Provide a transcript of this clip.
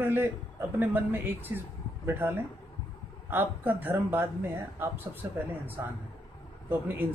पहले अपने मन में एक चीज बैठा लें, आपका धर्म बाद में है, आप सबसे पहले इंसान हैं। तो अपनी।